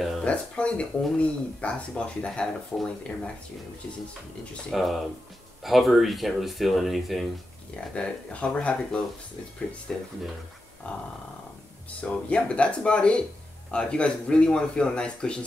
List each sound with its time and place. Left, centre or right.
0.2 s speech: centre
4.6 s speech: centre
7.9 s speech: centre